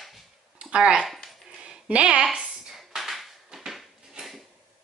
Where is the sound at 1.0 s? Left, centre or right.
Centre.